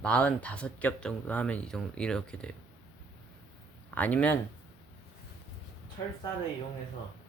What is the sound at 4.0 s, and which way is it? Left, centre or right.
Speech, centre.